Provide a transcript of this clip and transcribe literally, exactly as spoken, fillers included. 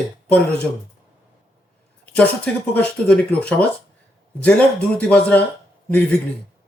পনেরো জন। যশোর থেকে প্রকাশিত দৈনিক লোকসমাজ, জেলার দুর্নীতিবাজরা নির্বিঘ্নে।